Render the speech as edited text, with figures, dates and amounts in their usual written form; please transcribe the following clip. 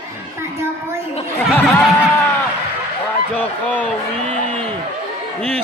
Pak Jokowi. Pak Jokowi.